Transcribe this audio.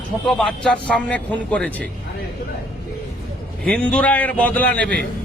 ছোট বাচ্চার সামনে খুন করেছে। হিন্দুরা এর বদলা নেবে।